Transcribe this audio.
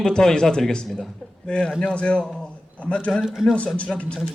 부터 인사드리겠습니다. 네, 안녕하세요. 안만주 할명수 연출한 김창준.